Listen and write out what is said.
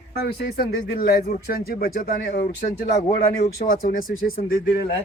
विषयी संदेश दिलेला आहे. वृक्षांची बचत आणि वृक्षांची लागवड आणि वृक्ष वाचवण्याविषयी संदेश दिलेला आहे.